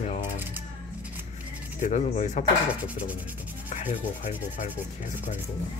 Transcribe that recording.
대다수 거의 사포스밖에 없더라고요. 또 갈고 갈고 갈고 계속 갈고.